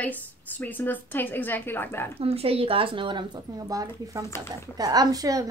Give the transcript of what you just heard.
Sweets, and this tastes exactly like that. I'm sure you guys know what I'm talking about if you're from South Africa. I'm sure.